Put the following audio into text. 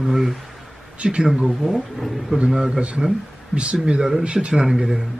지키는 거고 또 더 나아가서는 믿습니다를 실천하는 게 되는 거예요.